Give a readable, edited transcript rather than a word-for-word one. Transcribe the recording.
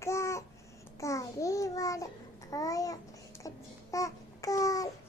काली वाला आया कच्चा काल।